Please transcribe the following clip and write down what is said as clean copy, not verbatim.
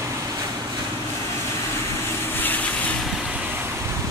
(no speech)